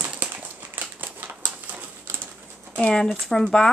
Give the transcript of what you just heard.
And it's from